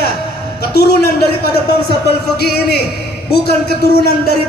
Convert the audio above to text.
Keturunan daripada bangsa Balfaqih ini bukan keturunan dari